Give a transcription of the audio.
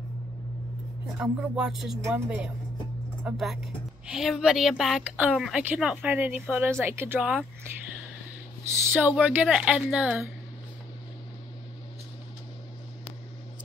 I'm gonna watch this one video. I'm back. Hey everybody, I'm back. I cannot find any photos I could draw. So we're gonna end the.